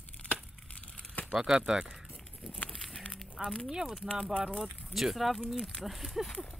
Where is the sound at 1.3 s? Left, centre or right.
Centre.